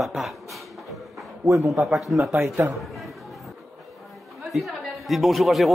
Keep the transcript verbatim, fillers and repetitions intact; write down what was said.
Papa. Où est mon papa qui ne m'a pas éteint? Dites, dites bonjour à Jérôme.